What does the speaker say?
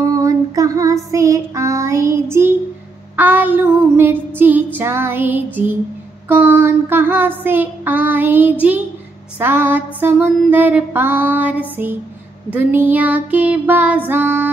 कौन कहाँ से आए जी, आलू मिर्ची चाय जी। कौन कहाँ से आए जी, सात समुंदर पार से, दुनिया के बाजार।